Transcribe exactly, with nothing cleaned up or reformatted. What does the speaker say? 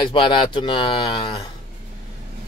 Mais barato na.